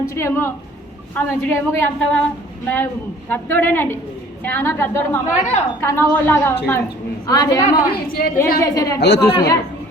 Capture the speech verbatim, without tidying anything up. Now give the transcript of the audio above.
మంచిడేమో ఆ మంచిడేమో ఎంత మ- పెద్దోడేనండి, చాలా పెద్దోడు, మా కన్నవాళ్ళలాగా ఉన్నాడు. ఆడేమో ఏం చేశారంటే అలా చూసి.